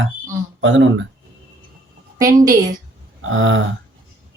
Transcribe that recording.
ம். 11. பெண்டீர். ஆ.